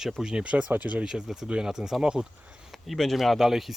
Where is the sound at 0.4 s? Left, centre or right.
Right.